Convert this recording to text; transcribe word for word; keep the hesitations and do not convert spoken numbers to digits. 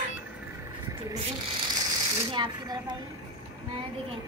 देखिए देखिए आपकी तरफ आई, मैंने देखें।